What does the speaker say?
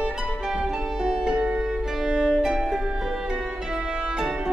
(no speech)